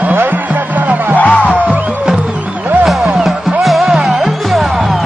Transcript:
Ladies and gentlemen, your India.